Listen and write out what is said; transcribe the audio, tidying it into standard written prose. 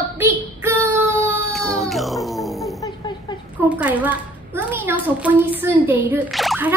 ビッグ。今回は海の底に住んでいる。